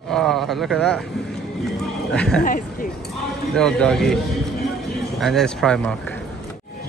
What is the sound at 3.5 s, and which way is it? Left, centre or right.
Speech, centre.